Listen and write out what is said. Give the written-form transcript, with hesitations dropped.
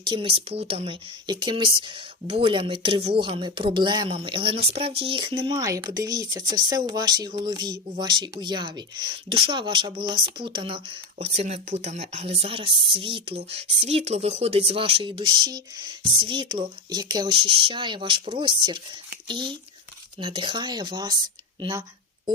Якимись путами, якимись болями, тривогами, проблемами. Але насправді їх немає. Подивіться, це все у вашій голові, у вашій уяві. Душа ваша була спутана оцими путами, але зараз світло, світло виходить з вашої душі, світло, яке очищає ваш простір і надихає вас на